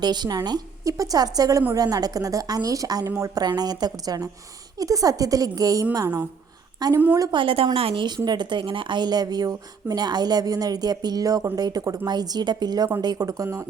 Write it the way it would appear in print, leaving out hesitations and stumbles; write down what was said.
അപ്ഡേഷനാണ്. ഇപ്പോൾ ചർച്ചകൾ മുഴുവൻ നടക്കുന്നത് അനീഷ് അനുമോൾ പ്രണയത്തെക്കുറിച്ചാണ്. ഇത് സത്യത്തിൽ ഗെയിമാണോ? അനുമോൾ പലതവണ അനീഷിന്റെ അടുത്ത് ഇങ്ങനെ I love you, പിന്നെ I love you എന്ന് എഴുതിയ പില്ലോ കൊണ്ടുപോയിട്ട് കൊടുക്കും, മൈജിയുടെ പില്ലോ കൊണ്ടുപോയി കൊടുക്കുന്നു.